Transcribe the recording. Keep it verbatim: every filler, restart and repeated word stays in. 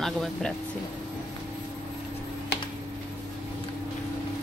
Come prezzi.